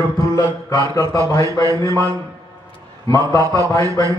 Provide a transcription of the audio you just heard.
तुल्य कार्यकर्ता भाई बहनी मन, मतदाता भाई बहनी।